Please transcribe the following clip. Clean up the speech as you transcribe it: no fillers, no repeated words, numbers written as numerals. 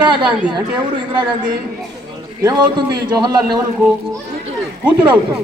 ఇందిరాగాంధీ అంటే ఎవరు? ఇందిరాగాంధీ ఏమవుతుంది? జవహర్లాల్ నెహ్రూకు కూతురు అవుతుంది.